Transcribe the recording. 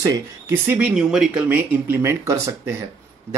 किसी भी न्यूमेरिकल में इंप्लीमेंट कर सकते हैं।